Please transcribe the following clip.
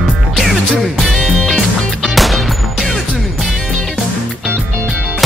Give it to me. Give it to me.